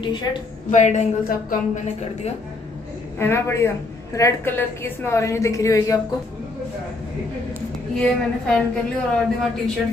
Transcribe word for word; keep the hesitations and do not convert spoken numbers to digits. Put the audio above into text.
T shirt wide angle से अब कम मैंने कर दिया है ना, बढ़िया। रेड कलर की इसमें ऑरेंज दिख रही होगी आपको। ये मैंने पहन कर ली और, और भी वहाँ टी शर्ट।